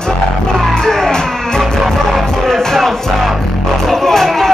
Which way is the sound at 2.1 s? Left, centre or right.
Centre.